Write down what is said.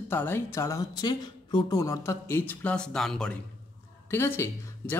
তারাই যারা হচ্ছে প্রোটন অর্থাৎ H+ দান করে, ঠিক আছে।